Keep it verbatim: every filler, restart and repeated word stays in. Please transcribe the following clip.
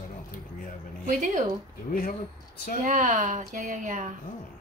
I don't think we have any. We do. Do we have a set? Yeah, yeah, yeah, yeah. Oh.